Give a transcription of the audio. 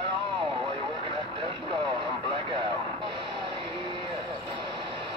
On while you're working that Death Star, I'm Black Out.